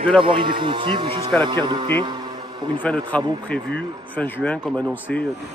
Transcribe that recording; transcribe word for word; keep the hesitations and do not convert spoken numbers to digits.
De la voirie définitive jusqu'à la pierre de quai, pour une fin de travaux prévue fin juin comme annoncé.